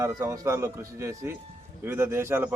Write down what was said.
సంవత్సరాల్లో కృషి చేసి వివిధ దేశాల.